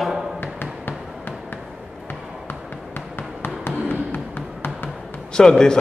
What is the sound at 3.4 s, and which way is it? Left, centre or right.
Music, left.